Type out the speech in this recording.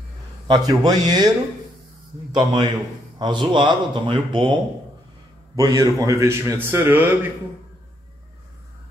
Aqui o banheiro, um tamanho razoável, um tamanho bom. Banheiro com revestimento cerâmico.